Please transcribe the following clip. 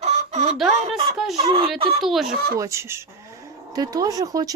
Ну дай расскажу, или ты тоже хочешь? Ты тоже хочешь?